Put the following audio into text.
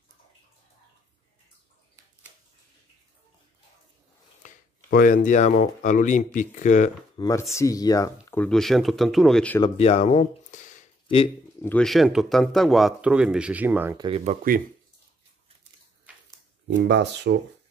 Poi andiamo all'Olympique Marsiglia col 281 che ce l'abbiamo e 284 che invece ci manca, che va qui in basso.